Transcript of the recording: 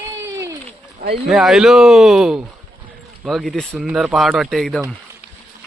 मी आयलो. बघ किती सुंदर पहाट वाटते एकदम.